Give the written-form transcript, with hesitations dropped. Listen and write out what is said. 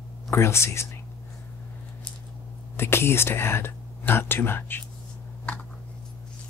Grill seasoning. The key is to add not too much.